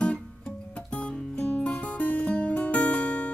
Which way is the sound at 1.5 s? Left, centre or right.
Left.